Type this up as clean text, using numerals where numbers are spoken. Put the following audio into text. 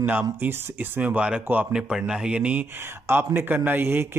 इस इस्म मुबारक को आपने पढ़ना है। यानी आपने करना यह है कि।